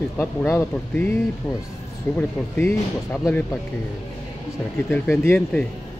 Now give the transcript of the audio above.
Si está apurada por ti, pues sufre por ti, pues háblale para que se le quite el pendiente.